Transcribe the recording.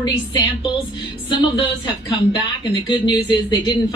Samples. Some of those have come back, and the good news is they didn't.